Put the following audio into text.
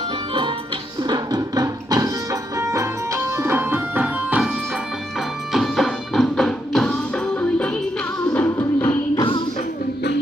(no speech)